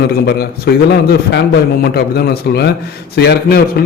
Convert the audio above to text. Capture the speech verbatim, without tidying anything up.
இருக்கும் பாருங்க. ஸோ இதெல்லாம் வந்து fan boy moment அப்படி தான் நான் சொல்லுவேன். ஸோ ஏற்கனவே அவர் சொல்லி.